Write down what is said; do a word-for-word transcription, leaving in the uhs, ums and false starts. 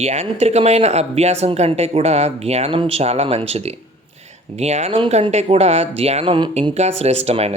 యాంత్రికమైన అభ్యాసం కంటే కూడా జ్ఞానం చాలా మంచిది. జ్ఞానం కంటే కూడా ధ్యానం ఇంకా శ్రేష్టమైనది.